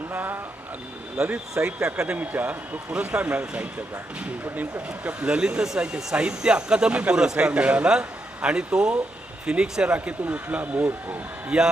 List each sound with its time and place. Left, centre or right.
0.1 s speech: right
1.5 s speech: centre
5.0 s speech: centre